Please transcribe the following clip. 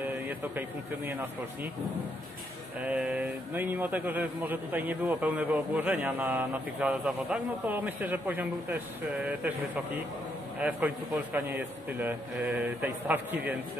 Jest ok, funkcjonuje na skoczni. No i mimo tego, że może tutaj nie było pełnego obłożenia na tych zawodach, no to myślę, że poziom był też wysoki. W końcu Polska nie jest w tyle tej stawki, więc.